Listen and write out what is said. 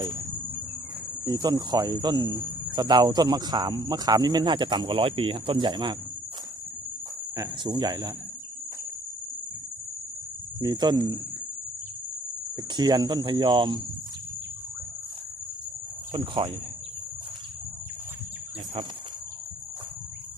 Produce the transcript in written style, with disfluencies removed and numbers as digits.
มีต้นข่อยต้นสะเดาต้นมะขามมะขามนี่ไม่น่าจะต่ำกว่า100 ปีฮะต้นใหญ่มาก สูงใหญ่แล้ว มีต้น ตะเคียนต้นพยอม ต้นข่อย นะครับ